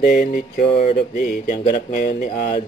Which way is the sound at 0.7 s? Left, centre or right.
Left.